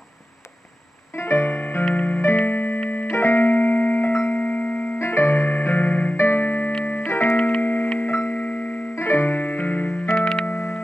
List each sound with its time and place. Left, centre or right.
1.1 s music: left
2.9 s keyboard: left
3.2 s keyboard: left
4.9 s music: left
6.1 s keyboard: left
6.8 s music: left
7.1 s music: left
7.6 s music: left
8.4 s music: left
8.9 s music: left
10.0 s music: centre
10.5 s music: left